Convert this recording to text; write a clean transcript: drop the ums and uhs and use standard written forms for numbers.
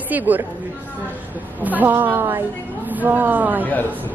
Sigur. Vai, vai.